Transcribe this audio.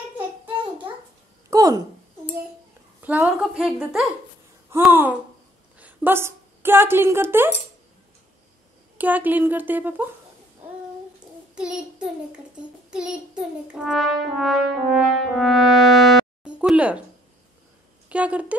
फेंकते हैं क्या? कौन? ये फ्लावर को फेंक देते? हाँ, बस क्या क्लीन करते हैं? क्या क्लीन करते हैं पापा? क्लीन तो नहीं करते, क्लीन तो नहीं करते। कूलर क्या करते?